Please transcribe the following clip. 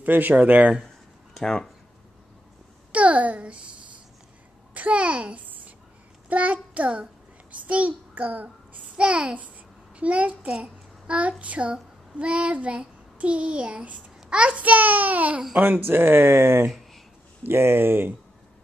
Fish are there? Count. 2, 3, 4, 5, 6, 7, 8, 9, 10, 11. 11! Yay!